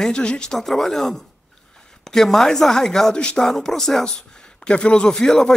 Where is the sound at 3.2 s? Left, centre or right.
Left.